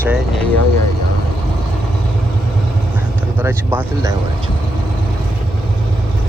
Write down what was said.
Йой-йой-йой. Так, до речі, багато людей говорять.